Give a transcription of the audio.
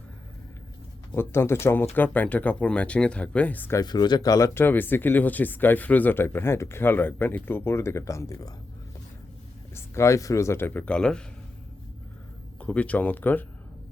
অত্যন্ত চমৎকার প্যান্টের কাপড় ম্যাচিংয়ে থাকবে। স্কাই ফিরোজা কালারটা বেসিক্যালি হচ্ছে স্কাই ফিরোজা টাইপের। হ্যাঁ, একটু খেয়াল রাখবেন, একটু উপরের দিকে টান দিবা। স্কাই ফিরোজা টাইপের কালার, খুবই চমৎকার।